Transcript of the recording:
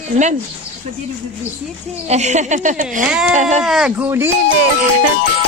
Même. ديري publicité. قولي لي.